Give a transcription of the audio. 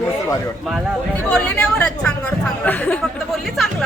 मस्त भारी वाटतं. ती बोलली नाही वरच अंगावर चांगलं वाटतं. ती फक्त बोलली चांगलं.